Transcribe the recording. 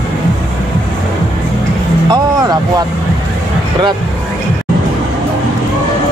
Oh, nggak kuat. Berat.